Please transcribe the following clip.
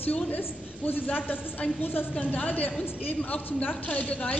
Ist, wo sie sagt, das ist ein großer Skandal, der uns eben auch zum Nachteil gereicht.